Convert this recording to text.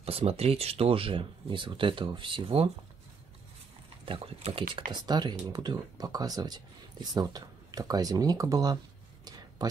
Посмотреть, что же из вот этого всего. Так, вот этот пакетик-то старый, не буду показывать. Соответственно, вот такая земляника была.